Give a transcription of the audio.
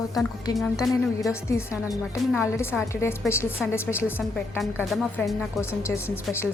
తన కుకింగ్ అంతా నేను వీడియోస్ తీసాను అనమాట. నేను already Saturday specials, Sunday specials అని పెట్టాను కదా, మా ఫ్రెండ్ నా కోసం చేసిన స్పెషల్స్.